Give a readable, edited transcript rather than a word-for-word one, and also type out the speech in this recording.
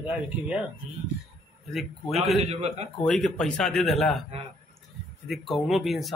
विक्की भैया, यदि कोई के जरूरत है। कोई के पैसा दे देला, यदि कौनो भी इंसान।